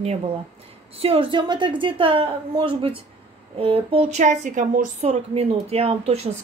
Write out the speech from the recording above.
Не было. Все, ждем. Это где-то, может быть, полчасика, может, 40 минут. Я вам точно.